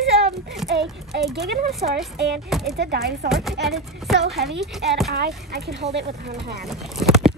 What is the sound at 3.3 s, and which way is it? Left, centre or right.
Speech, centre.